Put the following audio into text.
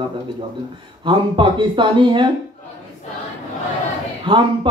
के जवाब देना। हम पाकिस्तानी हैं, हम।